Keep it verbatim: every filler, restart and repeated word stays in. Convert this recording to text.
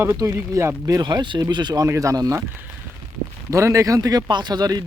তৈরি ইয়া বের হয় সে বিষয়ে অনেকে জানেন না। ধরেন এখান থেকে পাঁচ হাজার ইট।